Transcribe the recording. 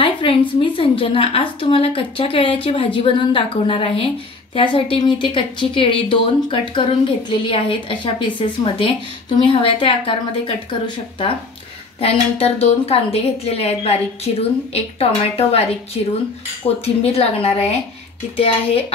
Hi friends, मी संजना. आज तुम्हाला कच्च्या केळ्याची भाजी बनवून दाखवणार आहे. त्यासाठी मी ते कच्ची केळी 2 कट करून घेतलेली आहेत अशा पीसेसमध्ये. तुम्ही हव्या त्या आकारमध्ये कट करू शकता. त्यानंतर 2 कांदे घेतलेले आहेत बारीक चिरून, एक टोमॅटो बारीक चिरून, कोथिंबीर लागणार आहे. इथे आहे.